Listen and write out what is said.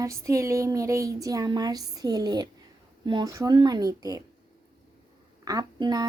ছেলে মেয়েরা, এই যে আমার ছেলের মুসলমানিতে আপনার।